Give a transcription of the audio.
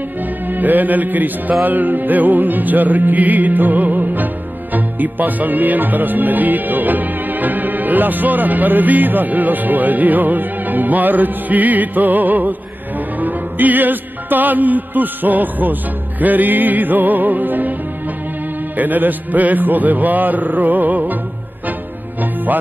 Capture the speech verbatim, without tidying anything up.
En el cristal de un charquito y pasan mientras medito las horas perdidas, los sueños marchitos, y están tus ojos queridos en el espejo de barro.